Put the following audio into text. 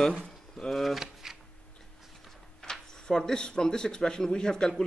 From this expression we have calculated.